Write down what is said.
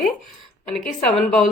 మనకి 7 బౌల్స్.